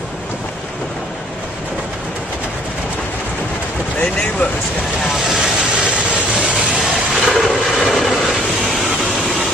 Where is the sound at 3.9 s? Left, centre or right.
Left.